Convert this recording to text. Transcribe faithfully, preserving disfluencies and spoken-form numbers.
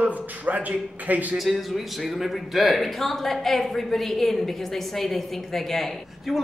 Of tragic cases, we see them every day. We can't let everybody in because they say they think they're gay. You will.